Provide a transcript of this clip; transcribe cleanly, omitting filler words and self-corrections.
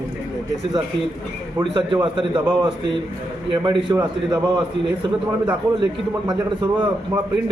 Cases असतील, पोलिसांचे असणारे दबाव असतील, MIDCवर असलेले दबाव असतील, हे सगळं तुम्हाला मी दाखवलं लेखी. तुम्हाला माझ्याकडे सर्व तुम्हाला प्रिंट.